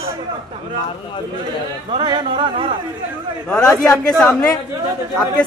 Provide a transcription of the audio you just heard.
Nora जी आपके सामने, आपके।